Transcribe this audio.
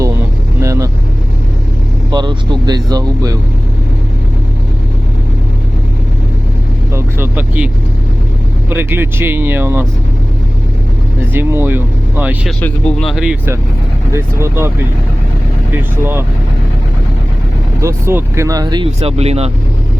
Додому. Наверно, пару штук десь загубив. Так що такі приключення у нас зимою. А, ще щось був нагрівся. Десь вода пішла. До сотки нагрівся, блін.